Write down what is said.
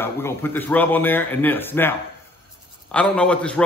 We're gonna put this rub on there and this. Now, I don't know what this rub